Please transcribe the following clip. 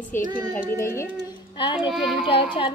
Safe and healthy रहिए। And if you new to our channel,